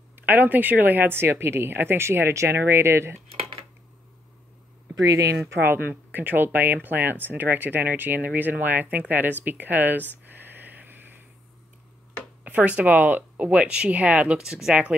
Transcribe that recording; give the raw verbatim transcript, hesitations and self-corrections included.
I don't think she really had C O P D. I think she had a generated breathing problem controlled by implants and directed energy. And the reason why I think that is because, first of all, what she had looks exactly